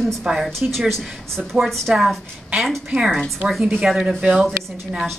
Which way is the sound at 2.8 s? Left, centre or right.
Centre.